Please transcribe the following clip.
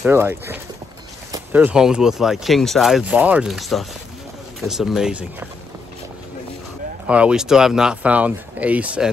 They're like, there's homes with like king size bars and stuff. It's amazing. All right, we still have not found Ace and